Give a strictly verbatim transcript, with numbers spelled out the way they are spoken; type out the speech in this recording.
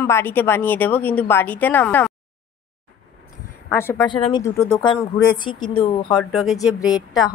বাড়িতে বানিয়ে দেবো, কিন্তু বাড়িতে না, আশেপাশের আমি দুটো দোকান ঘুরেছি, কিন্তু হটডগের যে ব্রেডটা।